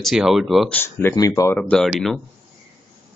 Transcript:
Let's see how it works. Let me power up the Arduino.